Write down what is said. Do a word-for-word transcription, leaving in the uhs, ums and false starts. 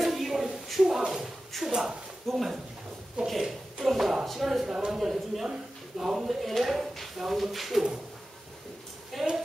이론이 Q하고 Q가 요것만 해줍니다. 오케이. 그럼 자, 시간에서 라그랑제를 해주면 라운드 L에 라운드 Q에.